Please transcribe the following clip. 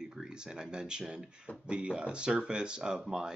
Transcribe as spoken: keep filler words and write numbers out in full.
degrees. And I mentioned the uh, surface of my